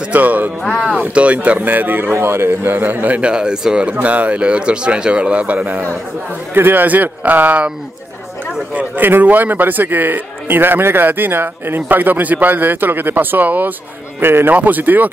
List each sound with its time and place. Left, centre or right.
0.1 s speech: right
1.6 s speech: right
2.1 s speech: right
2.7 s speech: right
3.2 s speech: centre
6.5 s speech: right
8.7 s speech: right
14.2 s speech: right
14.5 s speech: right